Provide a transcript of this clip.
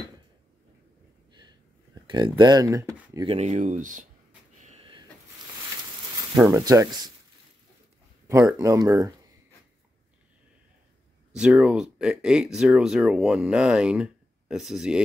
Okay, then you're going to use Permatex part number 80019. This is the